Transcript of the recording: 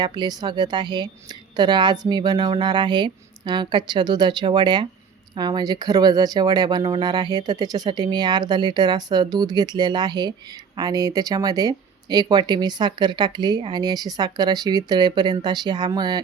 आपले स्वागत आहे. तर आज मी बनवणार आहे कच्च्या दुधाच्या वड्या, म्हणजे खरवजाच्या वड्या बनवणार आहे. तर त्याच्यासाठी मी अर्धा लिटर असं दूध घेतलेलं आहे आणि त्याच्यामध्ये एक वाटी मी साखर टाकली आणि अशी साखर अशी वितळेपर्यंत अशी हा.